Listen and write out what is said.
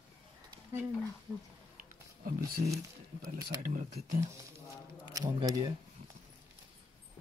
अब इसे पहले साइड में रख देते हैं। फोन क्या किया है?